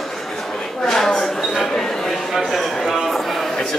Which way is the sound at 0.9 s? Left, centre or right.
Centre.